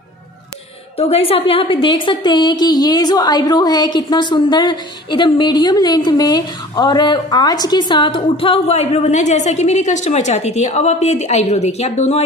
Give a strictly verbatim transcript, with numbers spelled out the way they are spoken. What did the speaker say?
तो गाइस आप यहाँ पे देख सकते हैं कि ये जो आईब्रो है कितना सुंदर एकदम मीडियम लेंथ में और आर्च के साथ उठा हुआ आईब्रो बना है, जैसा कि मेरी कस्टमर चाहती थी। अब आप ये आईब्रो देखिए, आप दोनों।